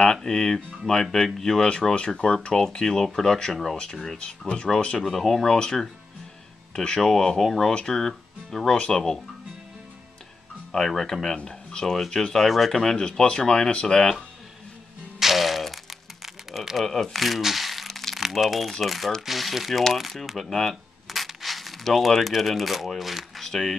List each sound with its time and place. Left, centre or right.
0.0 s speech: centre
1.6 s speech: centre
4.2 s speech: left
5.1 s speech: centre
10.7 s speech: centre
11.3 s speech: left
13.9 s speech: centre
15.1 s music: centre
16.7 s speech: centre
17.1 s crumpling: centre
18.2 s speech: centre
21.1 s crushing: centre
21.8 s speech: centre